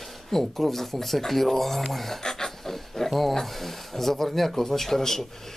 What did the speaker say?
Ну, кровь зафункционировала нормально. О, заварнякал, значит хорошо.